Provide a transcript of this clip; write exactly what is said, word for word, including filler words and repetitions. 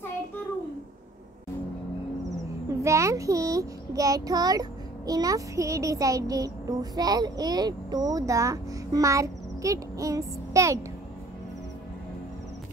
Inside the room. When he gathered enough, he decided to sell it to the market instead.